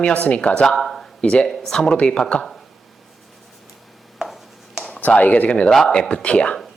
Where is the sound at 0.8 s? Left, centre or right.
Centre.